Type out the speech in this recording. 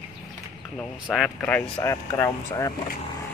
ក្នុងស្អាតក្រៅស្អាតក្រោមស្អាត។